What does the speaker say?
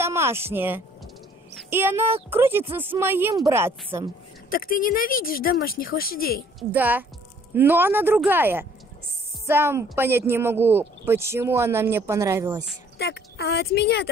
Домашняя. И она крутится с моим братцем. Так ты ненавидишь домашних лошадей? Да, но она другая. Сам понять не могу, почему она мне понравилась. Так, а от меня-то